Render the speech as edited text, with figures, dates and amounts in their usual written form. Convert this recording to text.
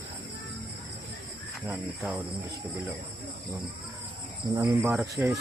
Yan, may tao dun, guys, kabila, oh. Yun. Yun aming barracks, guys.